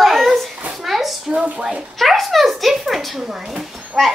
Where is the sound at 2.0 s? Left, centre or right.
Centre.